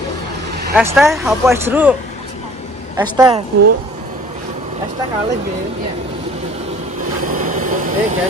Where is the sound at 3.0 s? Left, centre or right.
Centre.